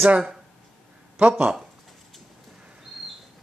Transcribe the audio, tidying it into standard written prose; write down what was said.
Our pup.